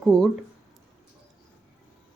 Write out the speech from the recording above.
Could.